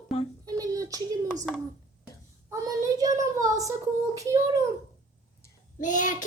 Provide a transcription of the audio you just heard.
Hemen açayım o zaman. Ama ne canavarsa korkuyorum. Merak.